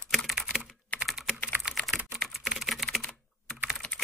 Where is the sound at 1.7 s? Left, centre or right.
Centre.